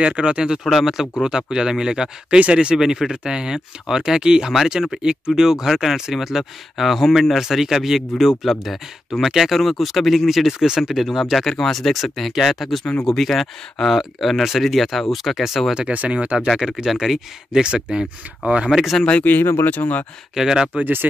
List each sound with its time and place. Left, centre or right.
0.0 s speech: right
0.7 s speech: centre
1.2 s speech: centre
15.9 s speech: right
16.5 s speech: centre
17.5 s speech: centre
18.7 s speech: centre
19.4 s speech: left
19.8 s speech: left
20.3 s speech: centre
20.8 s speech: right